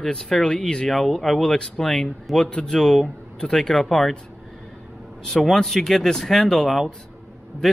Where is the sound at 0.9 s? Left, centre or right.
Centre.